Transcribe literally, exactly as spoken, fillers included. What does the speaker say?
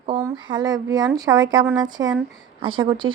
কম hello everyone, সবাই কেমন আছেন? আশা করছি।